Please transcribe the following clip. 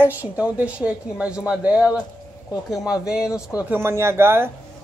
Então eu deixei aqui mais uma dela, coloquei uma Vênus, coloquei uma Niagara.